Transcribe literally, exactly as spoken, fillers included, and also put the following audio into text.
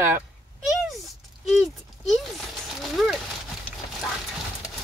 Is it is true.